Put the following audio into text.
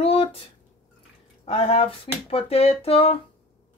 Root. I have sweet potato.